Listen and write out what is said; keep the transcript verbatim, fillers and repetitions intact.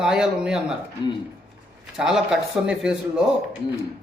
గాయాలు ఉన్నాయి అన్నారు. ఉమ్, చాలా కట్స్ ఉన్నాయి ఫేసుల్లో. ఉమ్.